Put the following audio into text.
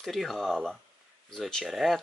Спостерігала з очерету.